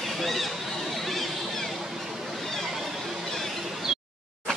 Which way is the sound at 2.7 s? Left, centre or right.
Centre.